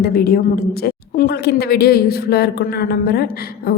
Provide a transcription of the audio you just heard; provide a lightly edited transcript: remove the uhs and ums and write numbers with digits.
இந்த வீடியோ முடிஞ்சு. உங்களுக்கு இந்த வீடியோ யூஸ்ஃபுல்லாக இருக்கும்னு நான் நம்புகிறேன்.